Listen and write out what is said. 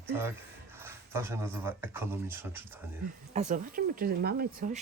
Tak. To się nazywa ekonomiczne czytanie. A zobaczymy, czy mamy coś.